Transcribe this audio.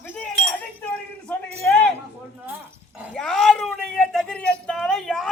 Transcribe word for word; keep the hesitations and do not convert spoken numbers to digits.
விஜயனை அழைத்து வருகிறேன்னு சொல்லுகிறேன். யாருடைய தகிரியத்தால யார்?